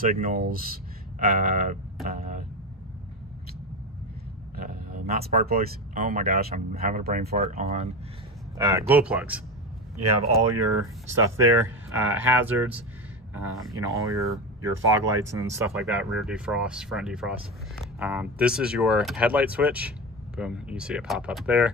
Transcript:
Signals, not spark plugs. Oh my gosh, I'm having a brain fart on glow plugs. You have all your stuff there, hazards, you know, all your fog lights and stuff like that, rear defrost, front defrost. This is your headlight switch. Boom, you see it pop up there.